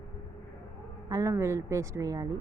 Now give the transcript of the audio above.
అల్లం వెల్లుల్లి పేస్ట్ వేయాలి.